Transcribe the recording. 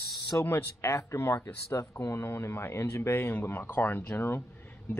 So much aftermarket stuff going on in my engine bay and with my car in general.